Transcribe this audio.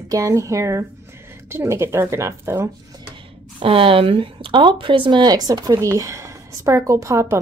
Again here, didn't make it dark enough though. All Prisma except for the Sparklepop on